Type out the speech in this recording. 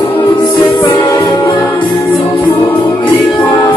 On ne sait pas, sans trop y croire.